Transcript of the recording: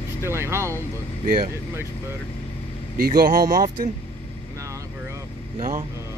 Still ain't home, but it makes it better. Do you go home often? No, not very often. No?